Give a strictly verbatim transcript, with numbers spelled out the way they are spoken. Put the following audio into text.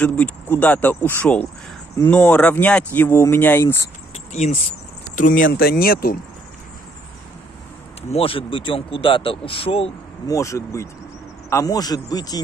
Быть, куда-то ушел. Но равнять его у меня инструмента нету. Может быть, он куда-то ушел, может быть, а может быть и